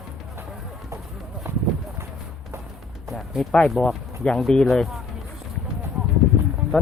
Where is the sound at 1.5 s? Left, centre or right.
Right.